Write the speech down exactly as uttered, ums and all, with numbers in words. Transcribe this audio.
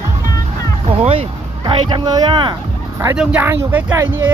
โอ้โหยไกลจังเลยอ่ะขายดงยางอยู่ใกล้ๆนี่เอง.